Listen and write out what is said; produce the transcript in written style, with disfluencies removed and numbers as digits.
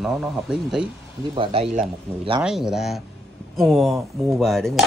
Nó hợp lý một tí. Nhưng mà đây là một người lái, người ta mua về để người